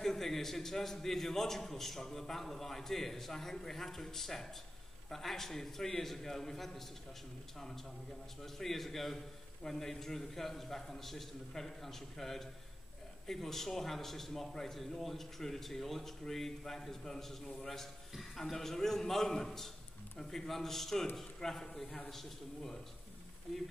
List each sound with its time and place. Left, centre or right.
0.0 s a man's voice: centre